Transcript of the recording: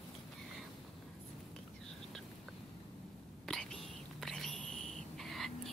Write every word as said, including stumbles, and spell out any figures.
Привіт, привіт!